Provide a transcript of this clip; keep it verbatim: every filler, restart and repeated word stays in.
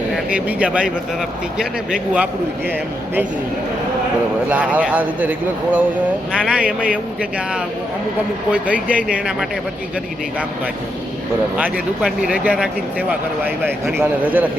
એ બીજા ભાઈ તરફથી છે ને, ભેગું આપણું છે એમ બે. બરોબર. એટલે આ આ રીતે રેગ્યુલર ખવડાવો છો? ના ના, એમાં એવું છે કે આ અમુક અમુક કોઈ કહી જાય ને એના માટે પછી કરી દઈ કામકાજ. બરાબર. આજે દુકાનની રજા રાખીને સેવા કરવા આવ્યા ઘણી. દુકાને રજા રાખી.